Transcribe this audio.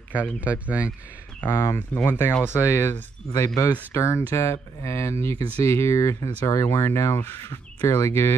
Kind of type thing. The one thing I will say is they both stern tap, and you can see here it's already wearing down fairly good.